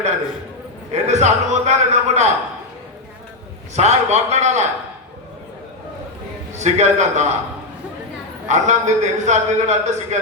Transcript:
అని ఎన్నిసార్లు పోతారు లోపల? సార్ మాట్లాడాలా? సిగ్గవుతుందా? అన్నం తింటే ఎన్నిసార్లు తిన్నాడు అంటే సిగ్గు.